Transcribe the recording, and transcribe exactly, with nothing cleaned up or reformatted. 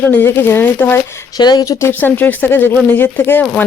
নিজেকে জেনে নিতে হয়। সেটাই কিছু tips and tricks থাকে যেগুলো নিজের থেকে মানে।